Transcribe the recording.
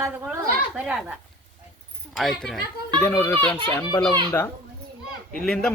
ಪರಿಹಾರ. ಆಯ್ತು ರೀ, ಆಯ್ತು. ಇದೇ ನೋಡ್ರಿ ಫ್ರೆಂಡ್ಸ್, ಎಂಬಲ ಉಂಡ ಇಲ್ಲಿಂದ.